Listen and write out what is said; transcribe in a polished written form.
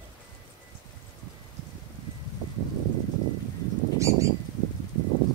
(no speech)